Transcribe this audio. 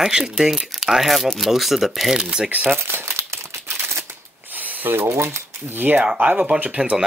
I actually think I have most of the pins, except... For the old ones? Yeah, I have a bunch of pins on